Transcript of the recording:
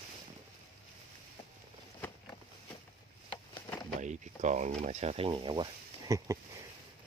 Bẫy thì còn nhưng mà sao thấy nhẹ quá.